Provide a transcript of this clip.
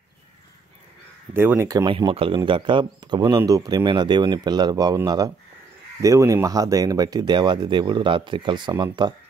దేవునికి మహిమ కలుగును గాక. ప్రభునందు ప్రియమైన దేవుని పిల్లలు బాగున్నారా? దేవుని మహాదయని బట్టి దేవాది దేవుడు రాత్రికాల సమంతా.